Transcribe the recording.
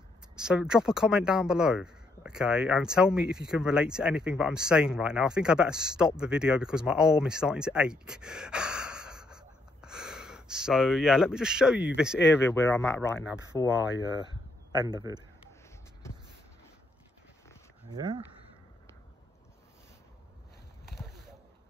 So drop a comment down below, okay, and tell me if you can relate to anything that I'm saying right now. I think I better stop the video because my arm is starting to ache. So yeah, let me just show you this area where I'm at right now before I end the video. Yeah.